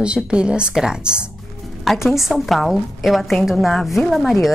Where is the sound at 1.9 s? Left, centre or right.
Centre.